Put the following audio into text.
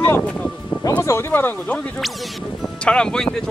양보세 어디 말하는 거죠? 저기. 잘 안 보이는데.